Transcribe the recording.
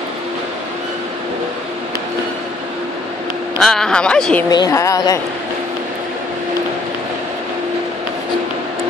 啊，行埋前面睇下先。